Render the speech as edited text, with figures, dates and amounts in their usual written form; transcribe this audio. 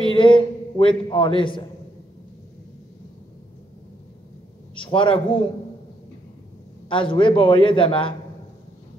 Bîrê wê alêse. Ji xwe re got, ez wê baweriyê de me.